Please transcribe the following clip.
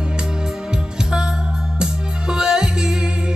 다 왜.